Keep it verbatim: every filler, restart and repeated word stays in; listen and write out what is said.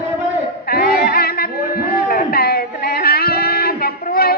តែអាណិតតែស្នេហាក៏ព្រួយ។